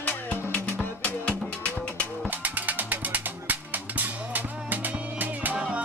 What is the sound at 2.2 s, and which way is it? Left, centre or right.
Music, right.